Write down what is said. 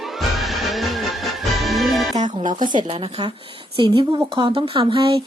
ตอนนี้นาฬิกาของเราก็เสร็จแล้วนะคะ สิ่งที่ผู้ปกครองต้องทำให้